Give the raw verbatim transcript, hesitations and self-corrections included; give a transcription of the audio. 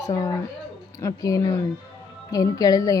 So ಆಕೇನು ಏನು ಕೇಳಿಲ್ಲ.